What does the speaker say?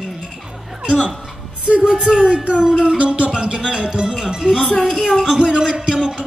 对无？这我做会到啦。拢蹛房间仔内就好啊。你知影？啊，火拢爱点予。